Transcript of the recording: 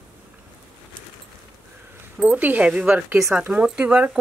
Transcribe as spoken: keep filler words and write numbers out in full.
बहुत ही heavy work के साथ, मोती वर्क।